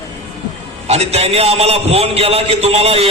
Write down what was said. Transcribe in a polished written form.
आणि त्यांनी आम्हाला फोन केला की तुम्हाला.